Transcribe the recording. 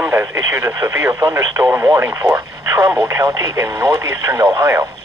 Has issued a severe thunderstorm warning for Trumbull County in northeastern Ohio.